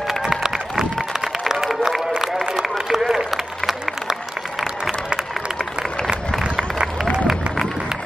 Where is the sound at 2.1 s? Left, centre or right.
Right.